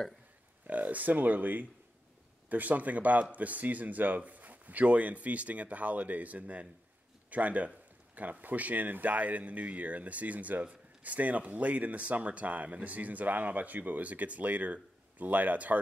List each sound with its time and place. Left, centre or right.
0.7 s speech: right